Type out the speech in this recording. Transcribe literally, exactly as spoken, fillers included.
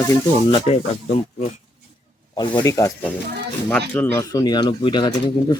কিন্তু ওড়নাতে একদম পুরো অল বডি কাজ পাবেন। মাত্র নশো নিরানব্বই টাকা থেকে কিন্তু।